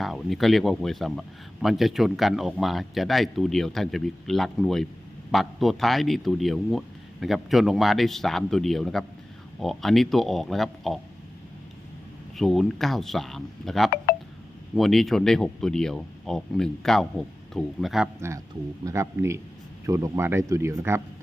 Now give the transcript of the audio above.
นี่ก็เรียกว่าหวยซ้ำมันจะชนกันออกมาจะได้ตัวเดียว ท่านจะมีหลักหน่วยปักตัวท้ายนี่ตัวเดียวงวดนะครับชนออกมาได้ 3 ตัวเดียวนะครับออกอันนี้ตัวออกนะครับออก 093 นะครับ งวดนี้ชนได้ 6 ตัวเดียวออก 196 ถูกนะครับถูกนะครับนี่ชนออกมาได้ตัวเดียวนะครับ